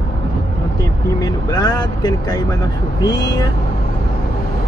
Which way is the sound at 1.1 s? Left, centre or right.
Centre.